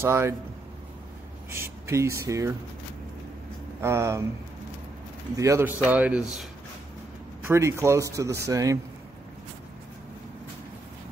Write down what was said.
Side piece here. The other side is pretty close to the same.